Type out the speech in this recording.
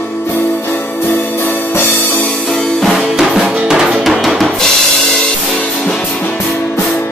(no speech)